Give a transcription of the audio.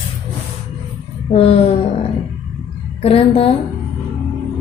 Keren toh?